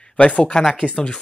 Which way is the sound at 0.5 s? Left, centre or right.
Centre.